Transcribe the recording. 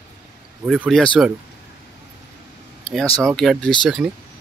ঘূৰি ফুৰি আছোঁ। আৰু এয়া চাওক ইয়াৰ দৃশ্যখিনি।